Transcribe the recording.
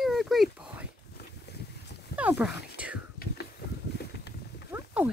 You're a great boy. Oh, Brownie too. Oh,